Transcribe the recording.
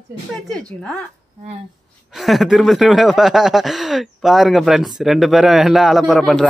வச்சுக்கணும். திரும்ப திரும்ப பாருங்க ஃப்ரெண்ட்ஸ், ரெண்டு பேரும் என்ன அலப்பறை பண்றாங்க.